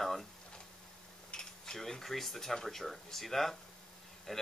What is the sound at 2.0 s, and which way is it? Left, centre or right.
Speech, centre.